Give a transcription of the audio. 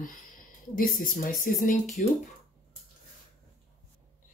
This is my seasoning cube.